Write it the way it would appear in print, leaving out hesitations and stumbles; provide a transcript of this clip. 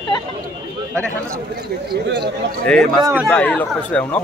এই মাছ কিনবা আহি লগ পাইছোঁ এওঁক।